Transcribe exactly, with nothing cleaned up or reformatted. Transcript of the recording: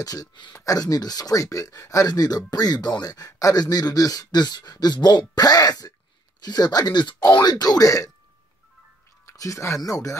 It. I just need to scrape it. I just need to breathe on it. I just need to this, this, this won't pass it. She said, if I can just only do that. She said, I know that.